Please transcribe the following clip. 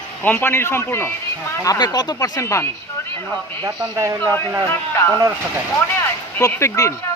কোম্পানির সম্পূর্ণ। আপনি কত পার্সেন্ট পান? আমার বেতন দেয় হলো আপনার 1500 টাকা। প্রত্যেক দিন?